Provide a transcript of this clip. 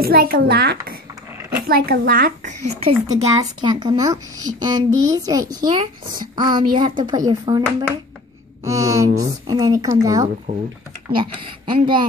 It's like a lock. It's like a lock because the gas can't come out. And these right here, you have to put your phone number, and then it comes out. Yeah, and then.